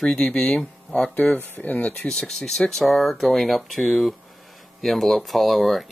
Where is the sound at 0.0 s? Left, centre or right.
Centre.